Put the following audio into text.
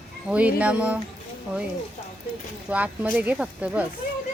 होईल ना मग, होईल. तू आतमध्ये घे फक्त बस.